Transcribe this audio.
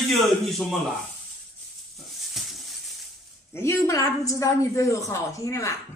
有，你说没辣？那有没那都知道你对我好，听见吗？